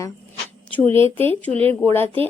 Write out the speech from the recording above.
চুলের গোড়াতে।